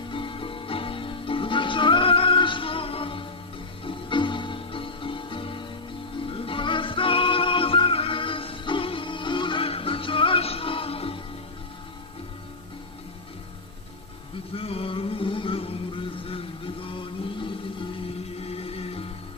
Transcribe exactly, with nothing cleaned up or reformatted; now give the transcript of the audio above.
به چشمم گلستان زمستونه، به چشمم به آروم عمر زندگانی.